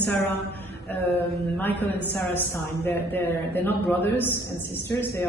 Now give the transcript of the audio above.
Sarah, Michael and Sarah Stein. They're not brothers and sisters. They